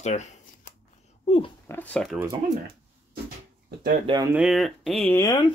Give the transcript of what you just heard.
There. Ooh, that sucker was on there. Put that down there, and